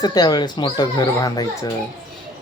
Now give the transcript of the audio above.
त्यावेळेस मोठं घर बांधायचं.